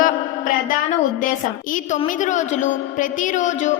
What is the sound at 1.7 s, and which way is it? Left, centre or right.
A woman's voice, left.